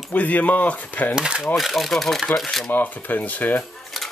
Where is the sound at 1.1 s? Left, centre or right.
Centre.